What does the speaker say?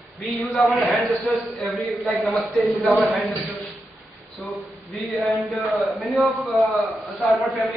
We use our hand gestures every, like namaste is our hand gesture. So we and many of us are not familiar.